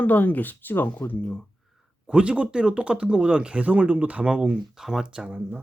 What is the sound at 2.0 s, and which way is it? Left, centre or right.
Speech, right.